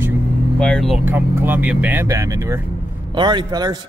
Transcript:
She fired a little Colombian Bam Bam into her. Alrighty, fellers.